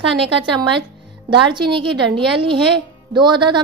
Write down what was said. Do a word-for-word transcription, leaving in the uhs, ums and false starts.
खाने का चम्मच दालचीनी की डंडियाँ ली हैं, दो अदद।